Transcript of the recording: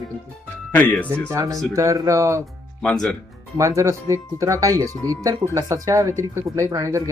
त्यानंतर मांजर. मांजर असू दे, कुत्रा, काही असू दे, इतर कुठला सश्या व्यतिरिक्त कुठलाही प्राणी जर.